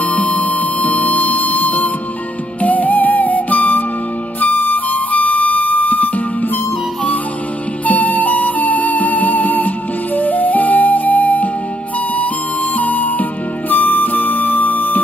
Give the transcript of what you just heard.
(no speech)